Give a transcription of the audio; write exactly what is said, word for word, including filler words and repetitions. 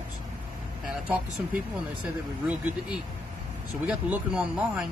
And I talked to some people and they said they were real good to eat. So we got to looking online.